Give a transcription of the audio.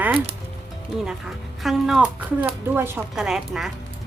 นี่นะคะ ข้างนอกเคลือบด้วยช็อกโกแลตนะ